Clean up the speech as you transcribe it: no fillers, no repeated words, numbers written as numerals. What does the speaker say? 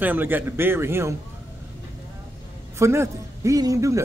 Family got to bury him for nothing. He didn't even do nothing.